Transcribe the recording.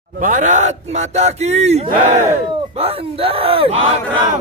भारत माता की जय। वंदे मातरम।